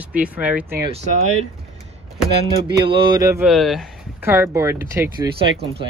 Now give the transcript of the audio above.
Be from everything outside, and then there'll be a load of cardboard to take to the recycling plant.